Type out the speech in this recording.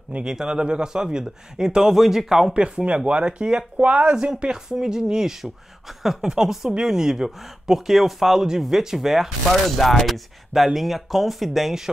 Ninguém tem nada a ver com a sua vida. Então eu vou indicar um perfume agora que é quase um perfume de nicho. Vamos subir o nível, porque eu falo de Vetiver Paradise, da linha Confidential.